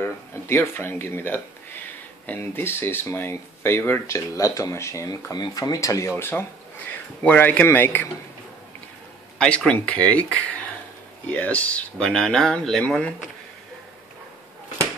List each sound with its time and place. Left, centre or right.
0.0 s speech: left
4.1 s speech: left
7.2 s a man's voice: left
9.7 s a man's voice: centre
12.0 s speech: centre